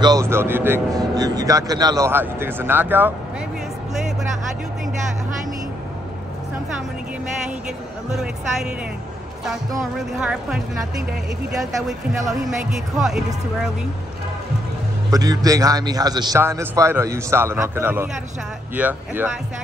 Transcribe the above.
Goes though? Do you think you got Canelo? How, you think it's a knockout? Maybe a split, but I do think that Jaime, sometimes when he get mad, he gets a little excited and starts throwing really hard punches. And I think that if he does that with Canelo, he may get caught if it's too early. But do you think Jaime has a shot in this fight, or are you solid on Canelo? He got a shot. Yeah, yeah. That's why I said I